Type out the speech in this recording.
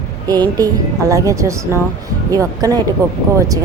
ఏంటి అలాగే చూస్తున్నావు? ఈ ఒక్క నైట్కి ఒప్పుకోవచ్చు.